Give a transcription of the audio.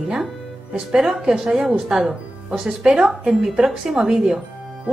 Espero que os haya gustado. Os espero en mi próximo vídeo.